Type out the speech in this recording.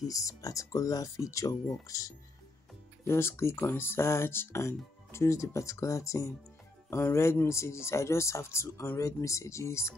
This particular feature works. Just click on search and choose the particular thing. Unread messages, I just have two unread messages.